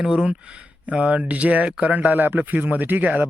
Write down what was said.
वरून जे आहे करंट आला आहे आपल्या फ्यूजमध्ये, ठीक आहे. आता.